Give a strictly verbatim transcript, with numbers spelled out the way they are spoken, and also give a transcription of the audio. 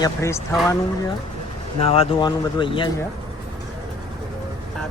અહીંયા ફ્રેશ થવાનું છે, નાવા ધોવાનું બધું અહીંયા છે. આ.